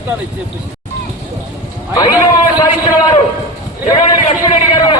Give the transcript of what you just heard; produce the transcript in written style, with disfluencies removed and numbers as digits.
ఐదవ సాధించిన వారు జగన్ లక్ష్మీరెడ్డి గారు.